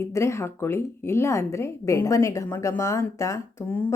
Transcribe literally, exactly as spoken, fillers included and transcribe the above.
ಇದ್ದರೆ ಹಾಕ್ಕೊಳ್ಳಿ, ಇಲ್ಲ ಅಂದರೆ ತುಂಬಾ ಘಮ ಘಮ ಅಂತ ತುಂಬ.